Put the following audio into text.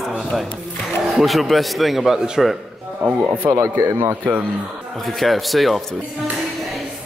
What's your best thing about the trip? I felt like getting like a KFC afterwards.